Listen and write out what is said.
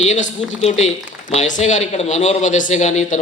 ఈయన స్ఫూర్తితోటి మా ఎస్ఐ గారు ఇక్కడ మనోహరాబాద్ ఎస్ఐ కానీ.